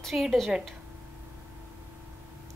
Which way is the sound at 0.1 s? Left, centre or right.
Centre.